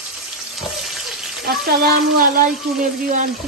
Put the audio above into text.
আসসালামু আলাইকুম এভরিওয়ান।